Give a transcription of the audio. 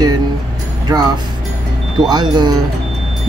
Draft to other.